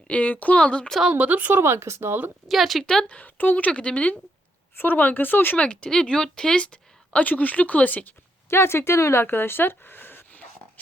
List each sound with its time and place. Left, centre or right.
0.1 s speech: left
0.6 s a woman's voice: left
1.1 s speech: right
1.6 s speech: right
2.5 s speech: centre
2.8 s speech: centre
3.2 s a woman's voice: left
4.8 s speech: left
5.5 s a woman's voice: left
8.4 s speech: left